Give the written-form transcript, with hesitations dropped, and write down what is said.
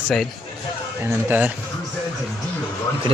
आहेत. त्यानंतर इकडे.